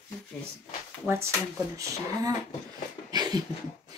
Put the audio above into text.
Which is, watch lang ko na siya.